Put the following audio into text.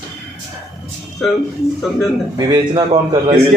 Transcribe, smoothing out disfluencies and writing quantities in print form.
विवेचना कौन कर रहा है?